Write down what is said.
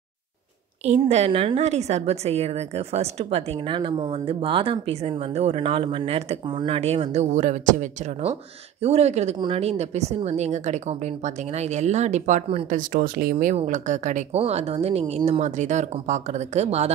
இந்த நன்னாரி சர்பத் செய்கிறதுக்கு ஃபஸ்ட்டு பார்த்திங்கன்னா நம்ம வந்து பாதாம் பிசின் வந்து ஒரு 4 மணி நேரத்துக்கு முன்னாடியே வந்து ஊற வச்சு வச்சிடணும். ஊற வைக்கிறதுக்கு முன்னாடி இந்த பிசின் வந்து எங்கே கிடைக்கும் அப்படின்னு பார்த்தீங்கன்னா இது எல்லா டிபார்ட்மெண்டல் ஸ்டோர்ஸ்லேயுமே உங்களுக்கு கிடைக்கும். அது வந்து நீங்கள் இந்த மாதிரி தான் இருக்கும் பார்க்குறதுக்கு. பாதாம்.